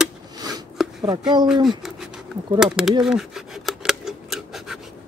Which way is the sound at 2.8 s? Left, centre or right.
Centre.